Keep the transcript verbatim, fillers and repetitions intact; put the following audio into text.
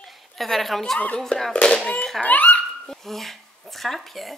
En verder gaan we niet zoveel doen vanavond. Een beetje gaar. Ja, het schaapje, hè?